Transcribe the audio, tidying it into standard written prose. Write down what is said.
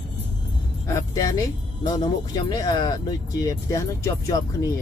ផ្ទះនេះនៅមុខខ្ញុំនេះដូចជាផ្ទះនោះជាប់ជាប់គ្នា។